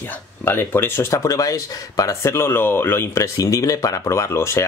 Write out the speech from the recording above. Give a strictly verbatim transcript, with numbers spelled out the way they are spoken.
¿Vale? Por eso esta prueba es para hacerlo lo, lo imprescindible para probarlo, o sea,